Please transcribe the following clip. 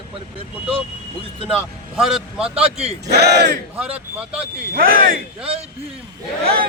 పేర్కొంటూ ముగిస్తున్న. భారత్ మాతాకి జై! భారత్ మాతాకి జై! జై భీమ్!